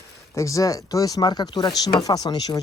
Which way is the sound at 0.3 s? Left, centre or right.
Left.